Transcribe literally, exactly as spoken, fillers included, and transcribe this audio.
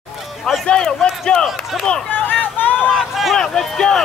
Isaiah, let's go. Come on. Brett, let's go.